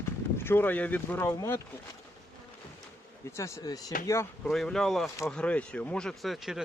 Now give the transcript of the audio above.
Вчора я відбирав матку, і ця сім'я проявляла агресію. Може, це через